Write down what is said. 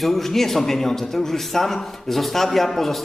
To już nie są pieniądze, to już sam zostawia.